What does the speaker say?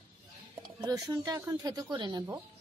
রসুনটা এখন থেতো করে নেব।